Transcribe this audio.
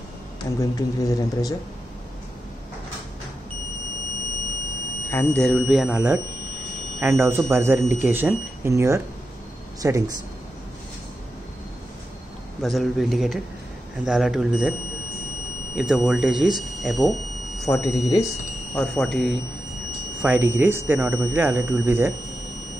I'm going to increase the temperature and there will be an alert and also buzzer indication in your settings. Buzzer will be indicated and the alert will be there. If the voltage is above 40 degrees or 45 degrees, then automatically alert will be there.